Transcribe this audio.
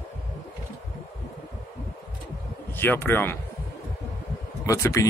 Я прям в оцепенении.